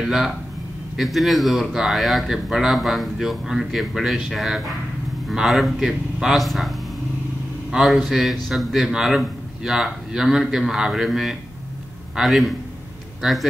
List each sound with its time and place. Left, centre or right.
0.0 s speech: centre
7.7 s speech: centre